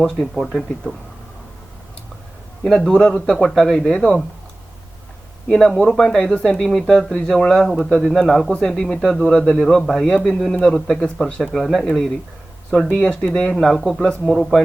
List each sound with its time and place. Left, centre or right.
0.0 s speech: centre
2.6 s speech: centre
2.9 s speech: centre
5.5 s speech: centre
7.8 s speech: centre
8.0 s speech: centre
8.4 s speech: centre
13.4 s speech: centre